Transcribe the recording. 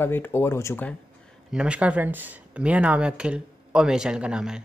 Weight over हो चुका है। नमस्कार फ्रेंड्स, मेरा नाम है अखिल और मेरे चैनल का नाम है।